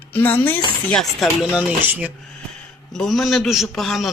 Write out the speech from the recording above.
На низ я ставлю на нижню, бо в мене дуже погано.